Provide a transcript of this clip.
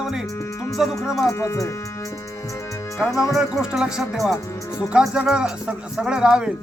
नाही, तुमचं दुखणं महत्वाचं आहे. कारण मला एक गोष्ट लक्षात ठेवा, सुखात सगळं सगळं गाव येईल.